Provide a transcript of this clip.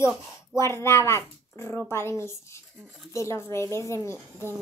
Yo guardaba ropa de los bebés de mi.